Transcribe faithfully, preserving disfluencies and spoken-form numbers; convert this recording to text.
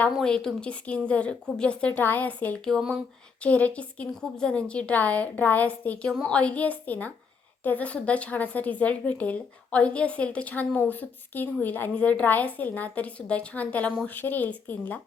त्यामुळे तुमची स्किन जर खूप जास्त ड्राय असेल किंवा मग चेहऱ्याची स्किन खूप जणांची ड्राय ड्राय असते किंवा मग ऑइली असते ना, त्याचासुद्धा छान असा रिझल्ट भेटेल. ऑइली असेल तर छान मऊसूत स्किन होईल आणि जर ड्राय असेल ना तरीसुद्धा छान त्याला मॉइश्चर येईल स्किनला.